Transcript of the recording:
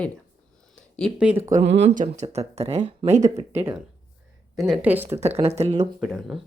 ಇಪ್ಪ ಇದಕ್ಕೆ 3 ಚಮಚ ತತ್ತರೆ ಮೈದಾ ಪಿಟ್ಟಿಡೋನು. പിന്നെ ಟೇಸ್ಟ್ ತಕ್ಕನತ್ತೆಲ್ಲ ಉಪ್ಪಿಡೋನು.